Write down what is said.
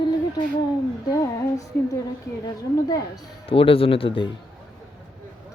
টাকা দেস, কিন্তু এটা কি এটার জন্য দেস? তো ওটার জন্য তো দেই।